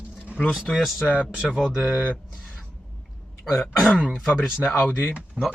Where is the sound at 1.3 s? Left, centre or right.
Centre.